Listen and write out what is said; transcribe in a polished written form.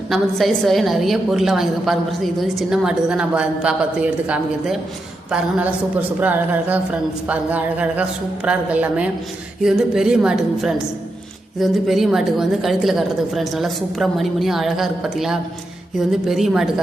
நம்ம சைஸ் வரையும் நிறைய பொருள்லாம் வாங்கியிருக்கோம் பாருங்க ஃப்ரெண்ட்ஸ். இது வந்து சின்ன மாட்டுக்கு தான் நம்ம பாப்பா எடுத்து காமிக்கிறது. பாருங்கள், நல்லா சூப்பர் சூப்பராக அழகழகாக ஃப்ரெண்ட்ஸ். பாருங்கள், அழகழகாக சூப்பராக இருக்குது எல்லாமே. இது வந்து பெரிய மாட்டுங்க ஃப்ரெண்ட்ஸ். இது வந்து பெரிய மாட்டுக்கு வந்து கழுத்தில் கட்டுறதுக்கு ஃப்ரெண்ட்ஸ். நல்லா சூப்பராக மணி மணியாக அழகாக இருக்குது பார்த்தீங்களா. இது வந்து பெரிய மாட்டுக்கு.